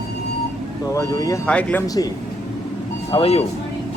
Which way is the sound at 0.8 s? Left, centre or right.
Centre.